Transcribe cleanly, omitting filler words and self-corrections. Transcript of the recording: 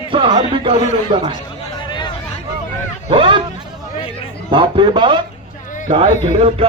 हार्दिक अभिनंदन आहे. हो बापरे बाप, काय घडेल का?